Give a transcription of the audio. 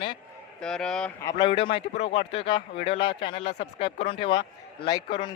तर आपला व्हिडिओ माहितीपूर्वक वाटतोय का? व्हिडिओला, चॅनलला सबस्क्राईब करून ठेवा, लाईक करून.